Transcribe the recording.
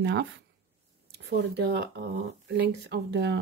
Enough for the length of the